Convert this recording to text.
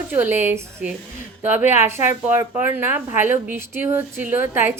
চলে এসছে। তবে আসার পর পর না ভালো বৃষ্টি হচ্ছিল, তাই।